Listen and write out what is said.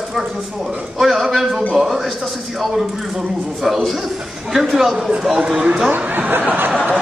Straks naar voren. Oh ja, Wim van Baal, is dat zich die oude broer van Roel van Velzen? Kunt u wel boven de autoroute dan?